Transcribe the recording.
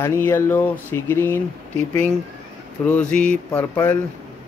Honey yellow, sea green, tea pink, firozi, purple.